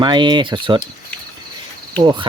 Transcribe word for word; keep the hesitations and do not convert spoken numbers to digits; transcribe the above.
หม่ๆสดๆ โอ้.